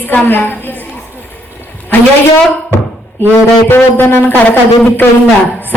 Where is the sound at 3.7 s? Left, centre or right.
Left.